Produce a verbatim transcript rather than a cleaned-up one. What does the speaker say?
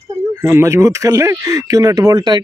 हाँ, मजबूत कर ले, क्यों nut bolt tight.